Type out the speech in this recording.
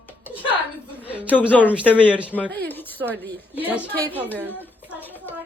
Yani sıfır. Çok zormuş deme yarışmak. Hayır, hiç zor değil. Çok keyif alıyorum. Saçma salak.